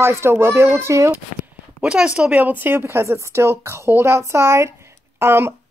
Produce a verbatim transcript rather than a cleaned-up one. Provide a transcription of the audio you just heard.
I still will be able to, which I still be able to because it's still cold outside. Um,